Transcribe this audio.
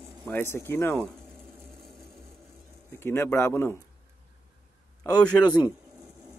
Mas esse aqui não, ó. Esse aqui não é brabo, não. Olha o cheirosinho.